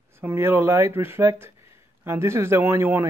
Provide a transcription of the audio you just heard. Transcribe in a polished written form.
Some yellow light reflect, and this is the one you want to